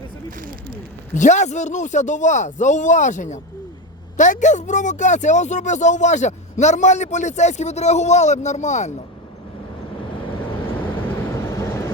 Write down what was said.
Я звернувся до вас з зауваженням. Та яка ж провокація? Я вам зробив зауваження. Нормальні поліцейські відреагували б нормально.